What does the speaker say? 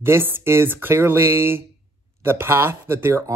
This is clearly the path that they're